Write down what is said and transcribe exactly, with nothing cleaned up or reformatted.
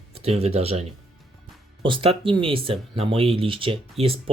W tym wydarzeniu. Ostatnim miejscem na mojej liście jest.